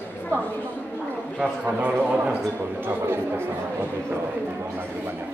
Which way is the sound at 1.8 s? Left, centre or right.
Centre.